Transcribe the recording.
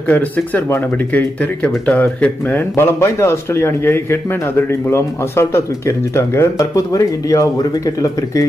Sixer வான வேடிக்கை தெரிவிக்க விட்டார் ஹெட்மேன். பலம் வாய்ந்த ஆஸ்திரேலிய அணியை ஹெட்மேன் அதிரடி மூலம் அசால்ட்டா தூக்கி எறிஞ்சிட்டாங்க. தற்போது வரை இந்தியா ஒரு விக்கெட் இழப்பிற்கு